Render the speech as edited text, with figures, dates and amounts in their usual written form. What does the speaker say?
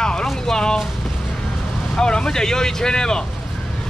拢有啊吼。啊，有人欲食鱿鱼圈的无？